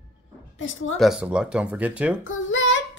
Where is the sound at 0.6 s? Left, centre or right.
Left.